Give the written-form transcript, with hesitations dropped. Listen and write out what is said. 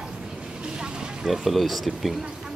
That fellow is sleeping.